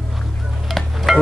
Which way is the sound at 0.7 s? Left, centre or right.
Centre.